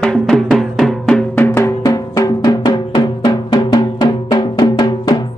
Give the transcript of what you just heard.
(no speech)